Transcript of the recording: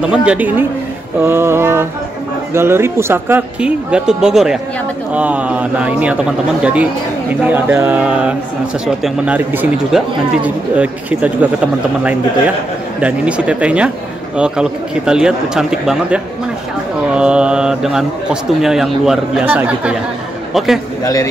Teman, jadi ini Galeri Pusaka Ki Gatut Bogor ya? Ya, betul. Nah ini ya teman-teman, jadi ini ada sesuatu yang menarik di sini juga. Nanti kita juga ke teman-teman lain gitu ya. Dan ini si tetehnya, kalau kita lihat cantik banget ya. Masya Allah. Dengan kostumnya yang luar biasa gitu ya. Oke. Galeri.